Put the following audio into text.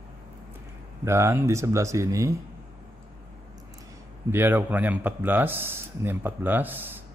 Dan di sebelah sini dia ada ukurannya 14, ini 14.